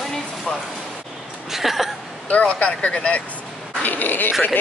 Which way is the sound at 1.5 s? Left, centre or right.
Centre.